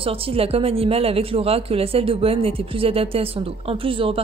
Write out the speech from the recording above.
Sorti de la com animale avec Laura que la selle de Bohème n'était plus adaptée à son dos. En plus de repartir